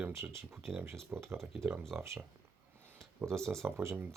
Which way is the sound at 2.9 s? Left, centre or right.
Right.